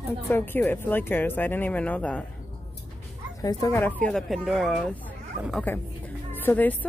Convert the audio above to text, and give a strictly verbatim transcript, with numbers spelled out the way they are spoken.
That's so cute. It flickers. I didn't even know that. So I still got a few of the Pandoras. Um, okay. So they still